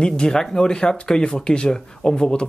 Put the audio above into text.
Niet direct nodig hebt, kun je voor kiezen om bijvoorbeeld op